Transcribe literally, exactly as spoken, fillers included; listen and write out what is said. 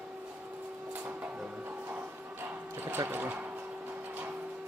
Czekaj, czekaj.